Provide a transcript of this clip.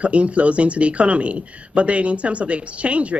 inflows into the economy. But then in terms of the exchange